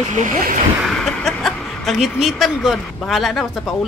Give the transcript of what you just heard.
Lubot. Kangitngitan god. Bahala na basta pauli.